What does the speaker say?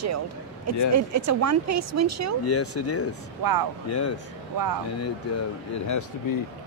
It's a one-piece windshield? Yes, it is. Wow. Yes. Wow. And it has to be.